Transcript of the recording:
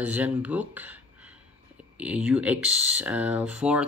ZenBook UX4